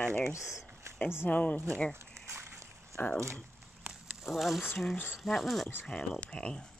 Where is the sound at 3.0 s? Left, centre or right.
Left.